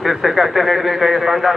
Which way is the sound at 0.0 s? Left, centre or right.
Centre.